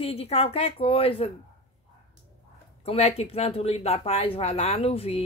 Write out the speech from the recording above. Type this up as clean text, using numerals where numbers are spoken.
De qualquer coisa, como é que planta o lírio da paz, vai lá no vídeo.